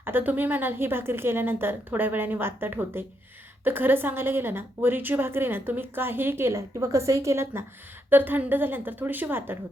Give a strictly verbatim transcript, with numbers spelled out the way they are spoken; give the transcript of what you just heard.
आता तुम्ही म्हणाल ही भाकरी केल्यानंतर थोड्या वेळाने वातट होते, तर खरं सांगायला गेलं ना वरीची भाकरी ना तुम्ही काहीही केला किंवा कसंही केलात ना तर थंड झाल्यानंतर थोडीशी वातड होते.